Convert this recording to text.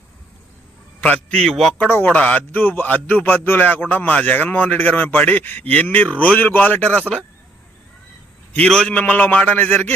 ప్రతి ఒక్కడు కూడా అద్దు అద్దు పద్దు లేకుండా మా జగన్మోహన్ రెడ్డి గారి మీద పడి ఎన్ని రోజులు గోలెట్టారు అసలు. ఈ రోజు మిమ్మల్ని మాట అనేసరికి.